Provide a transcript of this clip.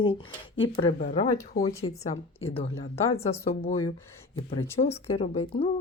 І прибирати хочеться, і доглядати за собою, і прически робити. Ну,